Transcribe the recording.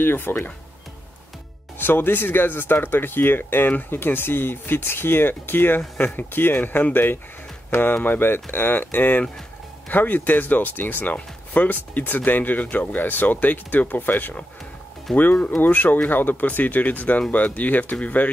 Video for you. So this is, guys, the starter here, and you can see it fits here Kia and Hyundai, my bad. And how you test those things now? First, it's a dangerous job, guys, so take it to a professional. We'll show you how the procedure is done, but you have to be very